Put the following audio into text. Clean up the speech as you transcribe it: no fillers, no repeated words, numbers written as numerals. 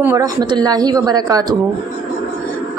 वरहमतुल्लाहि वबरकातुहू।